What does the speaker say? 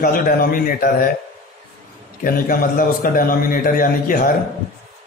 का जो डेनोमिनेटर है, कहने का मतलब उसका डेनोमिनेटर यानी कि हर।